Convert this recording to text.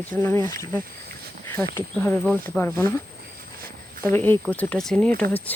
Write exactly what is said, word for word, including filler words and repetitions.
জন্য আমি আসলে সঠিকভাবে বলতে পারবো না। তবে এই কচুটা চিনি, এটা হচ্ছে।